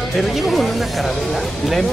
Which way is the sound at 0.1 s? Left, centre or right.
Centre.